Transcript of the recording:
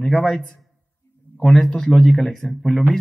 Megabytes. Con estos Logical Extent, pues lo mismo.